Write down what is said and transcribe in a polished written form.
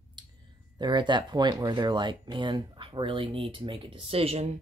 They're at that point where they're like, man, I really need to make a decision.